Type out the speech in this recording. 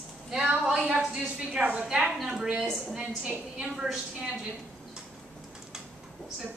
Now all you have to do is figure out what that number is and then take the inverse tangent. So